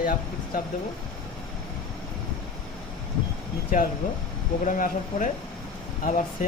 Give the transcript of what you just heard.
Up চাপ দেবো, নিচে আসবো। প্রোগ্রামে আসার পরে আবার সেম।